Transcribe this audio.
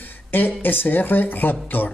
ESR Raptor.